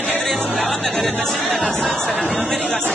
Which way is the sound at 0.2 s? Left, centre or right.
Centre.